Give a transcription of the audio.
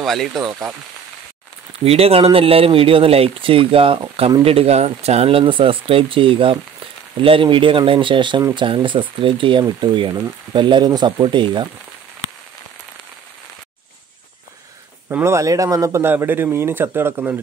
വലയിട്ട് നോക്കാം. വീഡിയോ കാണുന്ന എല്ലാവരും വീഡിയോ ഒന്ന് ലൈക്ക് ചെയ്യുക, കമന്റ് ഇടുക, ചാനലൊന്ന് സബ്സ്ക്രൈബ് ചെയ്യുക. എല്ലാവരും വീഡിയോ കണ്ടതിന് ശേഷം ചാനൽ സബ്സ്ക്രൈബ് ചെയ്യാൻ വിട്ടുപോവുകയാണ്. അപ്പോൾ എല്ലാവരും ഒന്ന് സപ്പോർട്ട് ചെയ്യുക. നമ്മൾ വലയിടാൻ വന്നപ്പോൾ ഇവിടെ ഒരു മീൻ ചത്ത് കിടക്കുന്നുണ്ട്.